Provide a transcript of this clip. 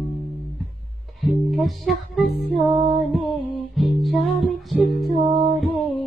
كشخ passione، jamais تشدوني.